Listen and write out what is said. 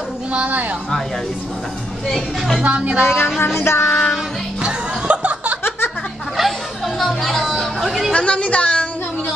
고구마 하나요. 아, 예, 알겠습니다. 감사합니다. 네, 감사합니다. 감사합니다. 감사합니다. 감사합니다.